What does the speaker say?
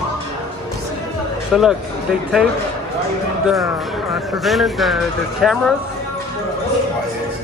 So look, they taped the surveillance, the cameras.